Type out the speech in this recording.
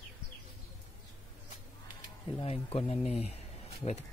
ఇలా ఇంకొన్ని వెతుకుతాం.